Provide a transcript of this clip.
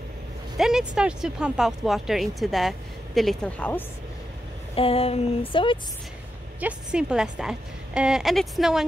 Then it starts to pump out water into the little house. So it's just simple as that. And it's no one.